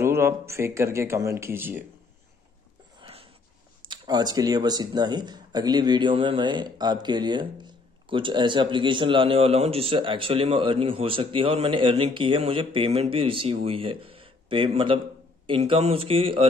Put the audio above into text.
ज़रूर आप फेक करके कमेंट कीजिए। आज के लिए बस इतना ही। अगली वीडियो में मैं आपके लिए कुछ ऐसे एप्लीकेशन लाने वाला हूँ जिससे एक्चुअली में अर्निंग हो सकती है और मैंने अर्निंग की है, मुझे पेमेंट भी रिसीव हुई है, पे मतलब इनकम उसकी।